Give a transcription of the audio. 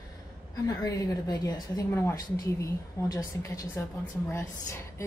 I'm not ready to go to bed yet, so I think I'm gonna watch some TV while Justin catches up on some rest.